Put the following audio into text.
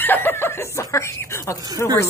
Sorry. Okay, put a horse.